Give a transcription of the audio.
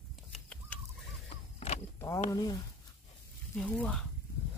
ตองอันนี้ เนี่ยวัว